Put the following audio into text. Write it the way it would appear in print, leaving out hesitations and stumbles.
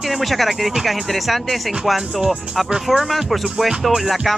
Tiene muchas características interesantes en cuanto a performance, por supuesto la cámara.